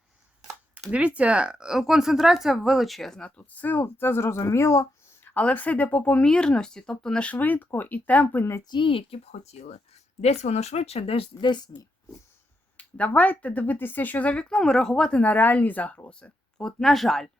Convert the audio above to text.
Дивіться, концентрація величезна тут сил, це зрозуміло. Але все йде по помірності, тобто не швидко і темпи не ті, які б хотіли. Десь воно швидше, десь ні. Давайте дивитися, що за вікном, і реагувати на реальні загрози. От, на жаль.